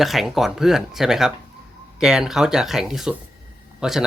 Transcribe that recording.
จะแข็งก่อนเพื่อนใช่ไหมครับ แกนเขาจะแข็งที่สุด เพราะฉะนั้น